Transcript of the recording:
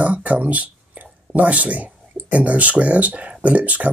Comes nicely in those squares. The lips come.